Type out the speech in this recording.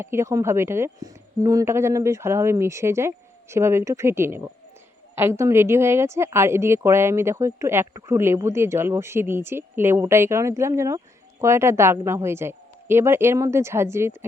একই রকমভাবে এটাকে নুনটাকে যেন বেশ ভালোভাবে মিশে যায় সেভাবে একটু ফেটিয়ে নেব। একদম রেডি হয়ে গেছে। আর এদিকে কড়াই আমি দেখো একটু এক টুকরো লেবু দিয়ে জল বসিয়ে দিয়েছি। লেবুটা এই কারণে দিলাম যেন কড়াইটা দাগ না হয়ে যায়। এবার এর মধ্যে ঝাঁঝরি।